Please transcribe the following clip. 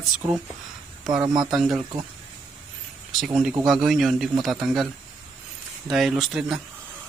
Screw para matanggal ko. Kasi kung di ko gagawin yun, di ko matatanggal. Dahil loose thread na.